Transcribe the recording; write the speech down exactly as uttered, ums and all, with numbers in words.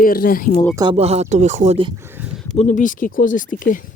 Жирне, і молока багато виходить. Бо нубійські кози стільки.